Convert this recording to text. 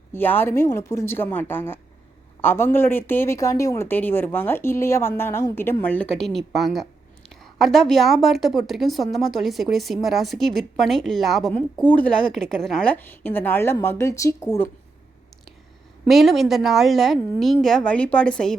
யாருமே உங்களை புரிஞ்சுக்க மாட்டாங்க. அவங்களுடைய தேவைக்காண்டி உங்களை தேடி வருவாங்க. இல்லையா வந்தாங்கன்னா உங்ககிட்ட மல்லு கட்டி நிற்பாங்க. அடுத்தா வியாபாரத்தை பொறுத்த வரைக்கும் சொந்தமாக தொழில் செய்யக்கூடிய சிம்ம ராசிக்கு விற்பனை லாபமும் கூடுதலாக கிடைக்கிறதுனால இந்த நாளில் மகிழ்ச்சி கூடும். மேலும் இந்த நாளில் நீங்கள் வழிபாடு செய்ய